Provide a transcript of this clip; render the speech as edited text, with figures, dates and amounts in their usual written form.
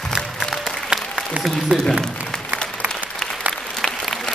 Köszönjük szépen!